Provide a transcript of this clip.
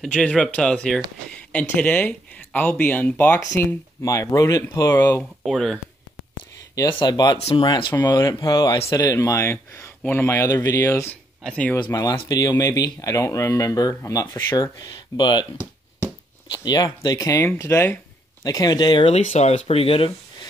Jay's Reptiles here, and today I'll be unboxing my RodentPro order. Yes, I bought some rats from RodentPro. I said it in one of my other videos. I think it was my last video, maybe. I don't remember. I'm not for sure. But yeah, they came today. They came a day early, so I was pretty good.